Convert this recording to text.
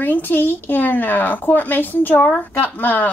Green tea in a quart mason jar. Got my